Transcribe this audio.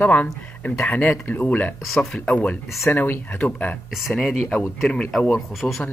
طبعا امتحانات الأولى الصف الأول الثانوي هتبقى السنة دي أو الترم الأول خصوصا.